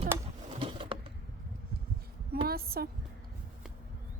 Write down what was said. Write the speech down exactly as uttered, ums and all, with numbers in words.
Маса.